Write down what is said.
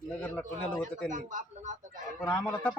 नगरला ठेवलेलं होतं त्यांनी, पण आम्हाला तपास.